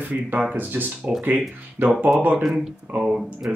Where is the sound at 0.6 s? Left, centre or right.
Right.